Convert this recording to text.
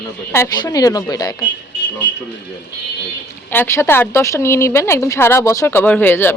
199 টাকা। একসাথে 8-10টা নিয়ে নেবেন, একদম সারা বছর কভার হয়ে যাবে।